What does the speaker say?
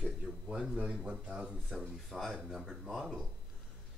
Get your 1,001,075 numbered model.